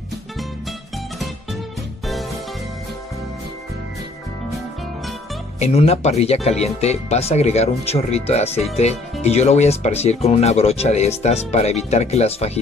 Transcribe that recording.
En una parrilla caliente vas a agregar un chorrito de aceite y yo lo voy a esparcir con una brocha de estas para evitar que las fajitas